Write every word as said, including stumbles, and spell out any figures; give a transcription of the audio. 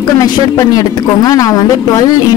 Measure பண்ணி எடுத்துக்கோங்க. நான் வந்து டுவெல்.